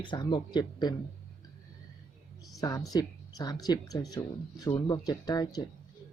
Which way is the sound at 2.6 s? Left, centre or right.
Centre.